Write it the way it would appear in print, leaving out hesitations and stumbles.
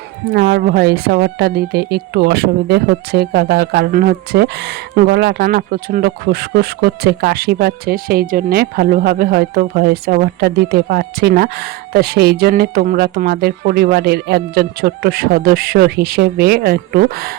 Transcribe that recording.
আমার ভয়েস ওভারটা দিতে একটু অসুবিধে হচ্ছে, তার কারণ হচ্ছে গলাটা না প্রচণ্ড খুসখুস করছে, কাশি পাচ্ছে, সেই জন্যে ভালোভাবে হয়তো ভয়েস ওভারটা দিতে পারছি না। তা সেই জন্যে তোমরা তোমাদের পরিবারের একজন ছোট্ট সদস্য হিসেবে একটু